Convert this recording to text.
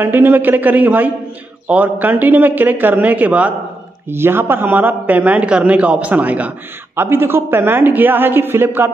Continue में click करेंगे भाई, और कंटिन्यू में क्लिक करने के बाद यहाँ पर हमारा पेमेंट करने का ऑप्शन आएगा। अभी देखो पेमेंट गया है कि फ्लिपकार्ट।